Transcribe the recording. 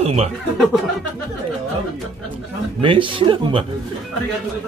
うまい。飯がうまい。